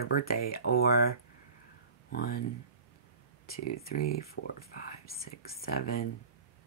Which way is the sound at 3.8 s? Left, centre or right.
Centre.